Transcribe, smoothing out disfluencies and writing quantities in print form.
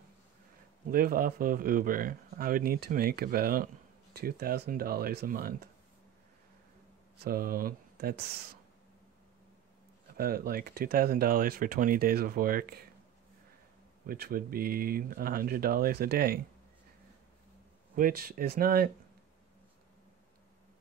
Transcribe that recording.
Live off of Uber, I would need to make about $2,000 a month. So that's about like $2,000 for 20 days of work, which would be $100 a day, which is not